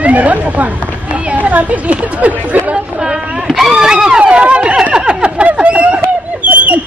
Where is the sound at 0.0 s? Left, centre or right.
Right.